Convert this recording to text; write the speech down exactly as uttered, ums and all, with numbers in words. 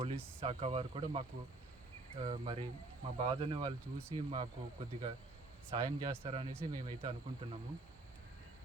Police శాఖ వారు కూడా మాకు ఆ, మరి మా బాధను వాళ్ళు చూసి మాకు కొద్దిగా సాయం చేస్తారనేసి మేమైతే అనుకుంటున్నాము.